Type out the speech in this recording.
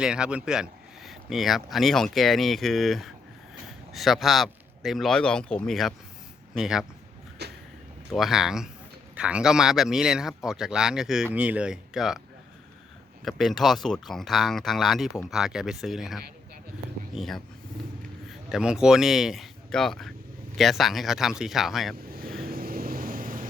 เลยนะครับเพื่อนๆ นี่ครับ อันนี้ของแกนี่คือ สภาพเต็มร้อยกว่าของผมอีกครับ นี่ครับ ตัวหางถังก็มาแบบนี้เลยนะครับ ออกจากร้านก็คือนี่เลยก็เป็นท่อสูตรของทางร้านที่ผมพาแกไปซื้อนะครับ นี่ครับ แต่มงโคนี่ก็แกสั่งให้เขาทำสีขาวให้ครับ